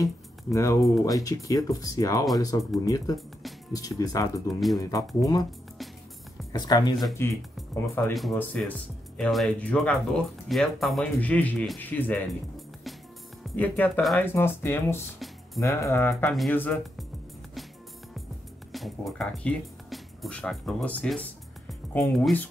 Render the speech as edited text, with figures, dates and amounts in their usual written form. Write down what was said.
Né, a etiqueta oficial, olha só que bonita, estilizada do Milan e da Puma. Essa camisa aqui, como eu falei com vocês, ela é de jogador e é o tamanho GG, XL. E aqui atrás nós temos, né, a camisa, vamos colocar aqui, puxar aqui para vocês, com o